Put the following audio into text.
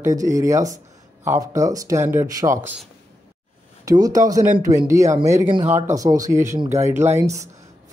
Areas after standard shocks. 2020 American Heart Association guidelines.